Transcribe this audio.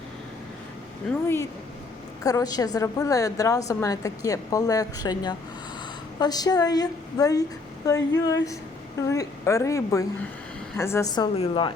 Ну і, коротше, зробила і одразу в мене таке полегшення. А ще наїлась риби, засолила.